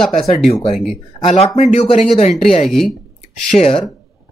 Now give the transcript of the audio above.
का पैसा ड्यू करेंगे। अलॉटमेंट ड्यू करेंगे तो एंट्री आएगी शेयर।